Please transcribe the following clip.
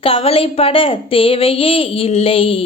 கவலைப்பட தேவையே இல்லை.